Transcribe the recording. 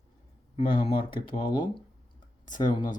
Мегамаркету Алло. Це у нас